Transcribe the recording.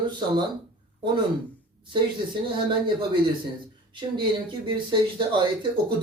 Zaman onun secdesini hemen yapabilirsiniz. Şimdi diyelim ki bir secde ayeti okudum.